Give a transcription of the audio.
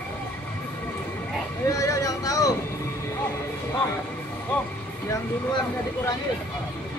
Ayo, ayo yang tahu. Yang duluan nggak dikurangi.